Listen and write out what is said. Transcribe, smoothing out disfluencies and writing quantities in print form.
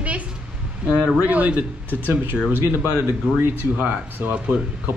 This. And to regulate the temperature. It was getting about a degree too hot, so I put a couple.